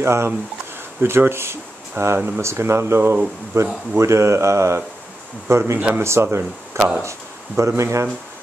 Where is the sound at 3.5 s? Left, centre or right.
Right.